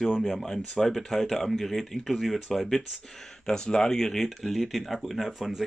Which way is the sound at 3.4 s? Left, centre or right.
Centre.